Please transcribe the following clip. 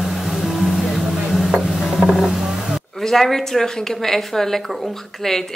We zijn weer terug en ik heb me even lekker omgekleed.